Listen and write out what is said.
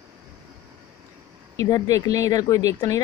इधर देख लें, इधर कोई देख तो नहीं।